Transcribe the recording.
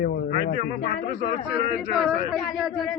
અહીંથી અમે 35 વર્ષથી રહીએ છીએ સાહેબ.